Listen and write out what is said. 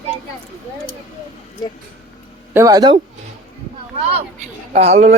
એ ભાઈ દઉં. હાલો.